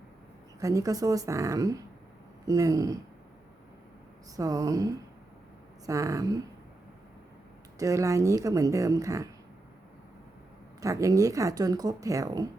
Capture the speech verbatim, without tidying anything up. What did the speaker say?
คราวนี้ก็โซ่สาม หนึ่ง สอง สาม เจอลายนี้ก็เหมือนเดิมค่ะ ถักอย่างนี้ค่ะจนครบแถว